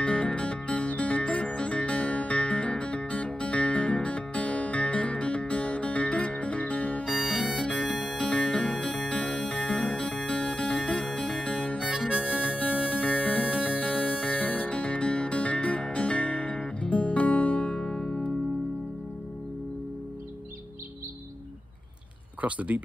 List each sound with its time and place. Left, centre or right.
0.0 s music: left
7.2 s music: centre
7.8 s music: left
8.2 s music: left
12.1 s harmonica: right
12.4 s harmonica: left
12.6 s music: left
14.3 s music: left
14.7 s music: left
17.8 s music: left
22.4 s speech: right